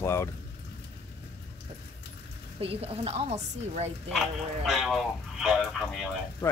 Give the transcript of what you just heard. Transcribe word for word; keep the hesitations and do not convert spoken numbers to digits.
Cloud. But you can almost see right there where. Fire from E M A. Right.